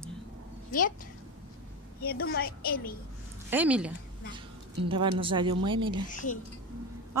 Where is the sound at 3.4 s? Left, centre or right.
Centre.